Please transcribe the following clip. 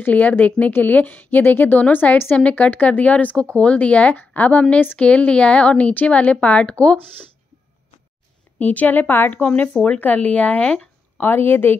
Clear देखने के लिए। ये देखिए दोनों साइड से हमने कट कर दिया और इसको खोल दिया है। अब हमने स्केल लिया है और नीचे वाले पार्ट को हमने फोल्ड कर लिया है। और ये देखिए।